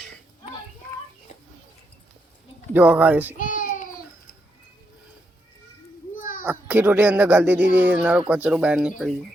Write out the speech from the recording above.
જો ગાઈસ, આખી ટોટી અંદર ગાલી દીધી, એનારો કચરો બહાર નીકળી ગયો.